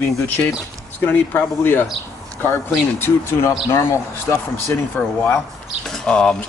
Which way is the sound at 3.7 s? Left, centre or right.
Left.